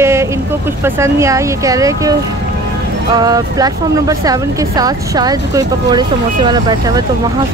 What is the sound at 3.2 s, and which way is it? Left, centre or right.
Speech, centre.